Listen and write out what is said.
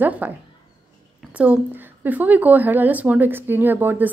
Zephi. So before we go ahead, I just want to explain you about this